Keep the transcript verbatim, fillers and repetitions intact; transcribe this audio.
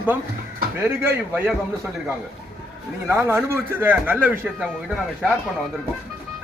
இன்பம் பெருக இவ்வையகம்னு சொல்லியிருக்காங்க. நீங்க நாங்க அனுபவிச்சதை நல்ல விஷயத்தை உங்ககிட்ட நாங்க ஷேர் பண்ண வந்திருக்கோம்.